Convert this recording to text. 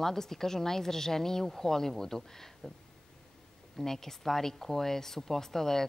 Mladosti, kažu, najizraženiji u Hollywoodu. Neke stvari koje su postale